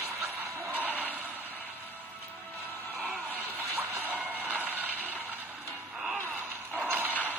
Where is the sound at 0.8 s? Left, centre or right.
Left.